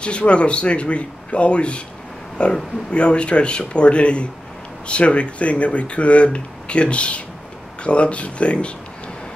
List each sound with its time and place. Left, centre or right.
0.0 s speech: left